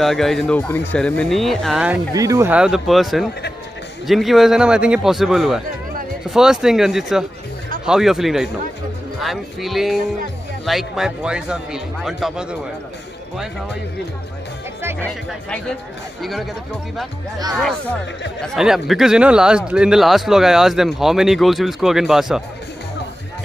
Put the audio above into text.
Guys, in the opening ceremony, and we do have the person जिनकी वजह से ना I think ये possible हुआ है. So first thing, Ranjit sir, how you are feeling right now? I'm feeling like my boys are feeling, on top of the world. Boys, how are you feeling? Excited. Excited? You gonna get the trophy back? Yes. And yeah, because you know, in the last vlog I asked them how many goals you will score against Barca.